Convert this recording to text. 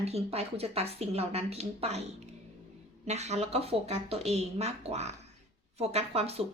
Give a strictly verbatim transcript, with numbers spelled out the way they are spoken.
ทิ้งไป คุณจะตัดสิ่งเหล่านั้นทิ้งไป นะคะ แล้วก็โฟกัสตัวเองมากกว่า โฟกัสความสุข